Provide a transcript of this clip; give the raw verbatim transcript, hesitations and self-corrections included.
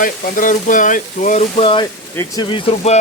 पंधरा रुपये, सोळा रुपये, एकशे वीस रुपये.